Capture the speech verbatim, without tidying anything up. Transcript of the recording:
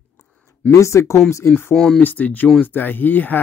Mister Combs informed Mister Jones that he had